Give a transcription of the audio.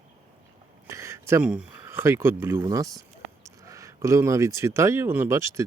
Це Хайкот Блю у нас. Коли вона відцвітає, вона, бачите,